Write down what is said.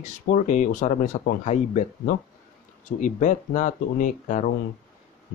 4 kay usa ra man sa tuang high bet, no? So i-bet nato ni karong.